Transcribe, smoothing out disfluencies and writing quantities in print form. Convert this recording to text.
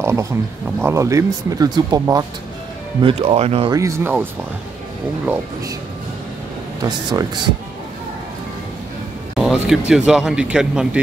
Auch noch ein normaler Lebensmittelsupermarkt mit einer riesen Auswahl. Unglaublich. Das Zeugs. Es gibt hier Sachen, die kennt man.